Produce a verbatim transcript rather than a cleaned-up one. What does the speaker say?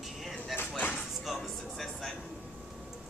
Can. That's why this is called the success cycle.